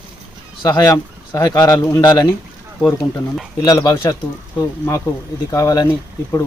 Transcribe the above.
సహాయం సహకారాలు ఉండాలని కోరుకుంటున్నాను. పిల్లల భవిష్యత్తుకు మాకు ఇది కావాలని ఇప్పుడు.